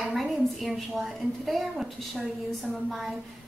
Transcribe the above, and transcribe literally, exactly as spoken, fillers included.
Hi, my name is Angela, and today I want to show you some of my